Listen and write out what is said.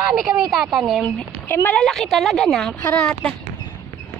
Marami kami tatanim. Eh, malalaki talaga na. Para.